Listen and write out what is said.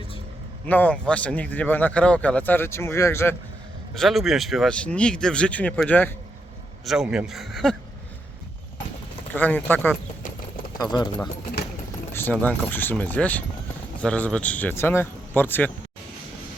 No właśnie, nigdy nie byłem na karaoke, ale całe życie mówiłem, że lubię śpiewać. Nigdy w życiu nie powiedziałem, że umiem. Kochani, taka tawerna. Śniadanko przyszliśmy zjeść. Zaraz zobaczycie cenę, porcję.